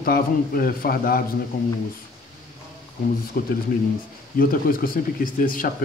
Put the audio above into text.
Estavam fardados, né, como os escoteiros mirins. E outra coisa que eu sempre quis ter, esse chapéu.